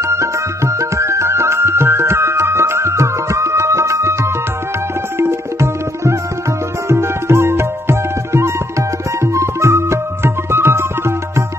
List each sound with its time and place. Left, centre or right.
0.0 s music: right
5.2 s tabla: right
6.9 s music: right